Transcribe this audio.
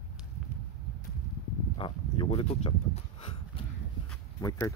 あ、横で撮っちゃった。もう一回。